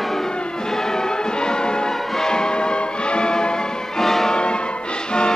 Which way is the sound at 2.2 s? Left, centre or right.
Centre.